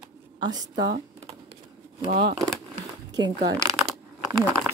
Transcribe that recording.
明日は見解。